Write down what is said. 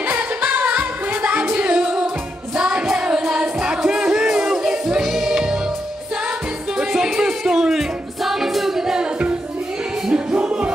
Imagine my life without you. It's like paradise. I can't hear you. It's real. It's a mystery. It's a mystery. For someone to get there to me. Come on.